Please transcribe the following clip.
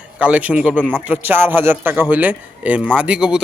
Collection করবেন। মাত্র 4000 টাকা হইলে এই মাদি কবুতর।